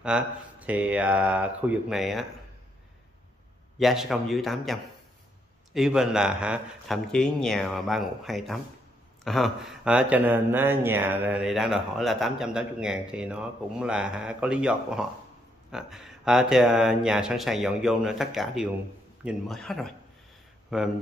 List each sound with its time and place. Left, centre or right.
0.0 s speech: centre
3.7 s speech: centre